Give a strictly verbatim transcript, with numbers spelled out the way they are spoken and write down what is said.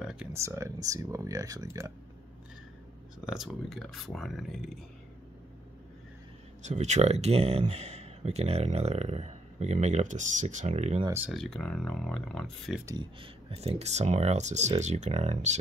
Back inside and see what we actually got. So that's what we got, four hundred eighty. So if we try again, we can add another, we can make it up to six hundred, even though it says you can earn no more than one fifty. I think somewhere else it says you can earn six.